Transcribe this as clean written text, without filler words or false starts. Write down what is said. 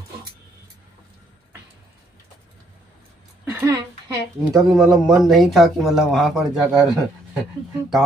इनका भी मतलब मन नहीं था कि मतलब वहाँ पर जाकर काम।